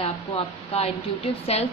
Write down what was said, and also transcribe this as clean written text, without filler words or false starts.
आपको आपका intuitive self.